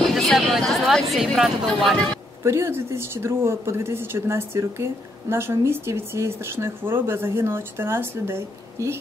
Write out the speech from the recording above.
Для себе дізнаватися і брати до уваги. В період з 2002 по 2011 роки в нашому місті від цієї страшної хвороби загинуло 14 людей. Їх